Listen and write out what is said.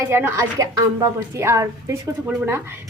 যেন আজকে অম্বুবাচী, আর বেশি কথা বলবো না।